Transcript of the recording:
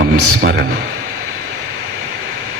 സ്മരണം.